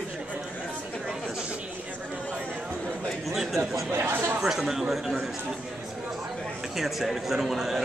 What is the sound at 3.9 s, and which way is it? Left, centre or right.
Speech, right.